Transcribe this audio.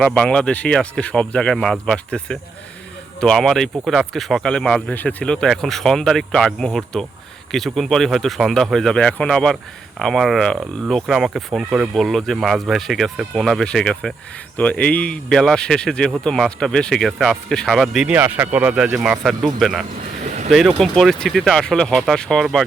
বাংলাদেশেই আজকে সব জায়গায় মাছ ভাসতেছে। তো আমার এই পুকুরে আজকে সকালে মাছ ভেসেছিল। তো এখন সন্ধ্যার একটু আগ মুহূর্ত, কিছুক্ষণ পরেই হয়তো সন্ধ্যা হয়ে যাবে। এখন আবার আমার লোকরা আমাকে ফোন করে বলল যে মাছ ভেসে গেছে, পোনা ভেসে গেছে। তো এই বেলা শেষে যেহেতু মাছটা ভেসে গেছে, আজকে সারা দিনই আশা করা যায় যে মাছ আর ডুববে না। তো এরকম পরিস্থিতিতে আসলে হতাশ হওয়ার বা